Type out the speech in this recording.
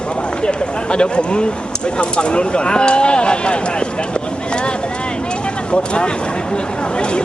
อ่ะเดี๋ยวผมไปทำฝั่งนู้นก่อน ใช่ใช่ใช่ด้านโน้น โทษครับ